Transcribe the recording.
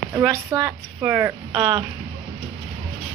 Rust slots for.